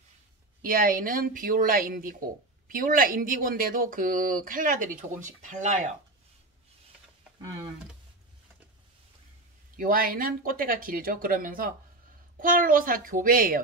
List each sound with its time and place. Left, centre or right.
0.7 s speech: right
9.8 s speech: right